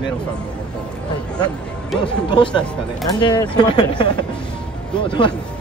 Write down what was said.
メロさんのこと、どうしたんですかね。なんでそうなってるんですか。どう。